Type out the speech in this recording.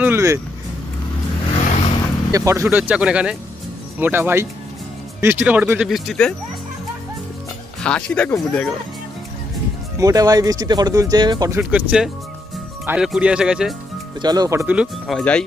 তুলবে। এ ফটোশুট হচ্ছে এখন এখানে। মোটা ভাই বৃষ্টিতে ফটো তুলছে, বৃষ্টিতে হাসি দেখো, দেখো মোটা ভাই বৃষ্টিতে ফটো তুলছে, ফটোশুট করছে। আর কুড়িয়ে এসে গেছে, তো চলো ফটো তুলুক, আমরা যাই।